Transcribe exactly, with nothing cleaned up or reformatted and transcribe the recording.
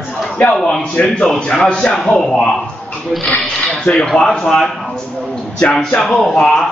要往前走，桨要向后滑，所以划船桨向后滑。